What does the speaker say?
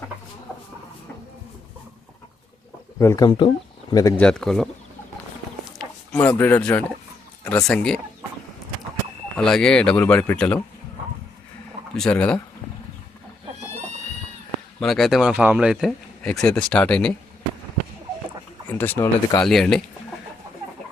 Welcome to Medak జాతకోలో. మన breeder చూడండి, రసంగి, అలాగే డబుల్ బాడీ పిట్టలు చూశారు కదా. మనకైతే మన ఫామ్లో అయితే ఎగ్స్ అయితే స్టార్ట్ అయినాయి. ఇంట్రెస్ట్ వాళ్ళు అయితే కాల్ చేయండి.